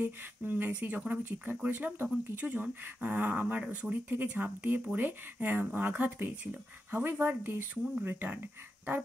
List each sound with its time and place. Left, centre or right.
0.0 s speech: right